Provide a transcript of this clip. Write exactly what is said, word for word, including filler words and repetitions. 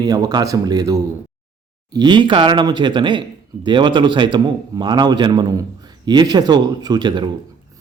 అవకాశం లేదు. ఈ కారణము చేతనే దేవతలు సైతము మానవ జన్మను ఈర్ష్యతో చూచెదరు.